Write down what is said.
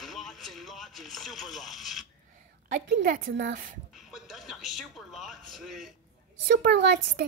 Lots and lots and super lots. I think that's enough. But that's not super lots. Super lots.